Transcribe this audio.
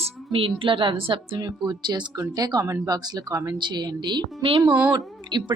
మీ ఇంట్లో రథసప్తమి పూజ చేసుకుంటే కామెంట్ బాక్స్లో కామెంట్ చేయండి. మేము ఇప్పుడు.